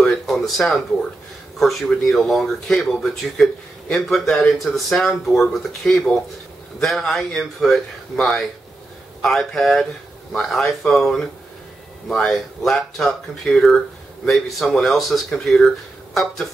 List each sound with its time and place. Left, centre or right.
0.0 s speech: centre